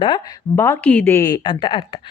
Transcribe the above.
ಬಾಕಿ ಇದೆ ಅಂತ ಅರ್ಥ.